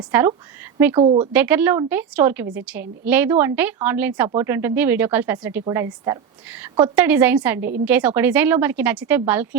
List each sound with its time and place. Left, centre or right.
0.1 s speech: centre
0.9 s speech: centre
1.3 s a woman's voice: centre